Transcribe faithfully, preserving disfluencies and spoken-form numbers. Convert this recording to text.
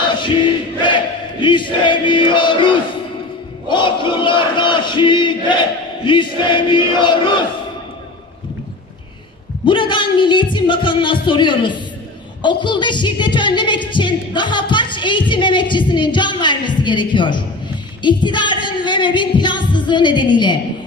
Şiddet istemiyoruz. Okullarda şiddet istemiyoruz. Buradan Milli Eğitim Bakanı'na soruyoruz. Okulda şiddeti önlemek için daha kaç eğitim emekçisinin can vermesi gerekiyor? İktidarın ve MEB'in plansızlığı nedeniyle.